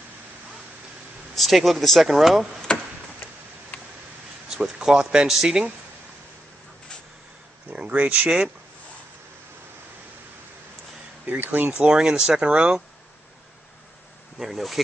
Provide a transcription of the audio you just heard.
Let's take a look at the second row. It's with cloth bench seating. They're in great shape. Very clean flooring in the second row. There are no